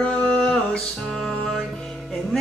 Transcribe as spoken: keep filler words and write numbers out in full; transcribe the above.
Soy. En.